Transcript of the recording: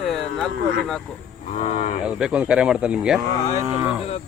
424. ಯಾವ್ದು ಬೇಕು ಅಂತ ಕರೆ ಮಾಡ್ತಾರೆ ನಿಮಗೆ. ಆಯ್ತು, ಮಂಜುನಾಥ್.